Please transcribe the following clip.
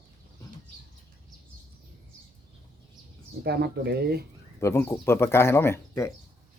หลวงตามักตัวใด เปิดปากกาให้เราไหม เตะ